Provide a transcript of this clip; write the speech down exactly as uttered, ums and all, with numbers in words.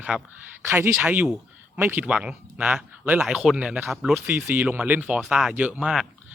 ครับ ใครที่ใช้อยู่ไม่ผิดหวังนะ หลายๆคนเนี่ยนะครับลด ซี ซี ลงมาเล่น Forza เยอะมาก